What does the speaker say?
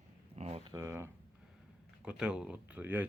От, котел, от я.